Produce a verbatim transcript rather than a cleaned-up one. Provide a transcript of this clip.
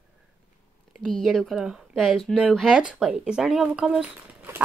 The yellow colour. There's no head. Wait, is there any other colours?